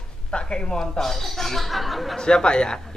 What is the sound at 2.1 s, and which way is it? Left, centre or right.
Speech, centre.